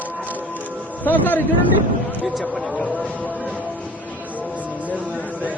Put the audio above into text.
Sir sir, ఇది చూడండి. మీరు చెప్పండి.